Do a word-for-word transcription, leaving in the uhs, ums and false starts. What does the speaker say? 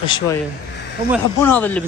شوية، هم يحبون هذا اللبس.